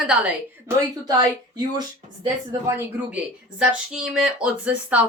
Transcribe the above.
Dalej. No i tutaj już zdecydowanie grubiej. Zacznijmy od zestawu.